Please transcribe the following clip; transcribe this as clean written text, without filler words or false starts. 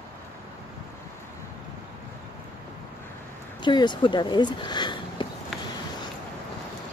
Curious who that is.